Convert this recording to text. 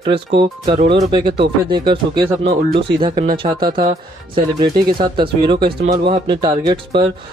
Actress को करोड़ों रुपए के तोहफे देकर सुकेश अपना उल्लू सीधा करना चाहता था। सेलिब्रिटी के साथ तस्वीरों का इस्तेमाल वह अपने टारगेट्स पर।